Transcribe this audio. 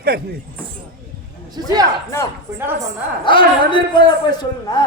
சிசியா, என்ன என்னடா சொன்ன? நான் வந்திருப்பதா போய் சொல்லுனா.